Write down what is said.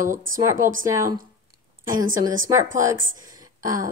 Smart bulbs now. I own some of the smart plugs.